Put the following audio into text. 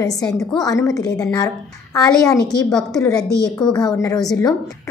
చేసేందుకు అనుమతి లేదన్నారు. ఆలయానికి భక్తులు రద్దీ ఎక్కువగా ఉన్న రోజుల్లో.